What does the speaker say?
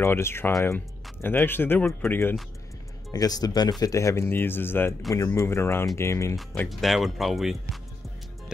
I'll just try them. And actually, they work pretty good. I guess the benefit to having these is that when you're moving around gaming, like that would probably